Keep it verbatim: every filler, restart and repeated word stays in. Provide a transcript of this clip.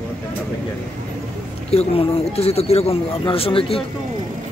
তার লেগে আর কি। কীরকম মনে উত্তেজিত কীরকম আপনার সঙ্গে কি? একটু।